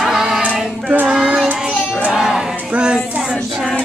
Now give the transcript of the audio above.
Bright, bright, sunshine.